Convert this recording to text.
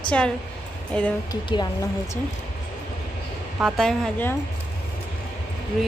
আর এই দেখো কী কী রান্না হয়েছে, পাতায় ভাজা, রুই।